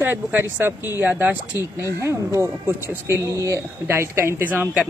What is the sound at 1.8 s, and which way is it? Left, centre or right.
Speech, right.